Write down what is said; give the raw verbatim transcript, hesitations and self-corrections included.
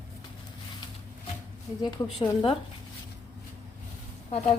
এই যে খুব সুন্দর পাতা।